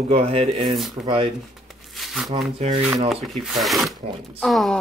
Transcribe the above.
We'll go ahead and provide some commentary and also keep track of the points.